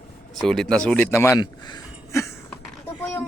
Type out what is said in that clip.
Sulit na sulit naman. Ito po yung